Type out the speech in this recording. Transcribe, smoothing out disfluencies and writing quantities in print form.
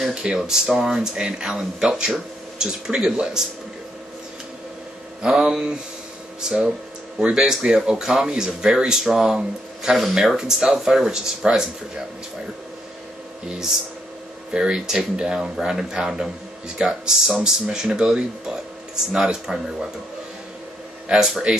Caleb Starnes, and Alan Belcher, which is a pretty good list. Pretty good. So we basically have Okami. He's a very strong, kind of American-style fighter, which is surprising for a Japanese fighter. He's very take him down, ground and pound him. He's got some submission ability, but it's not his primary weapon. As for A.